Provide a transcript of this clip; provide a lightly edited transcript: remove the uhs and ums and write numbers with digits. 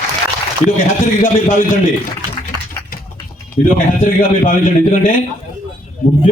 ఇది ఒక హెచ్చరికగా మీరు భావించండి. ఇది ఒక హెచ్చరికగా మీరు భావించండి. ఎందుకంటే.